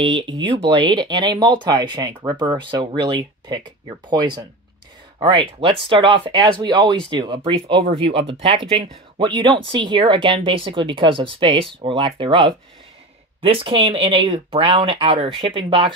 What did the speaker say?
A U-blade and a multi-shank ripper, so really pick your poison. All right, let's start off as we always do, a brief overview of the packaging. What you don't see here, again, basically because of space, or lack thereof, this came in a brown outer shipping box.